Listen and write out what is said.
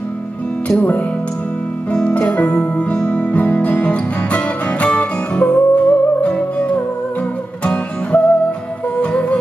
To wit, to woo.